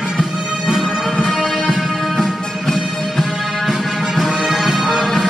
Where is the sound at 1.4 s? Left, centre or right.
Centre.